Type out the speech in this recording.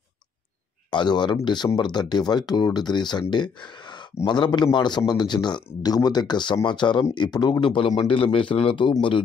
ఆదివారం, December 31, 2023 Sunday. Madanapalle మాట సంబంధించిన దిగుమతి యొక్క సమాచారం. ఇప్పుడు పలు మండీల మేస్త్రీలతో మరియు.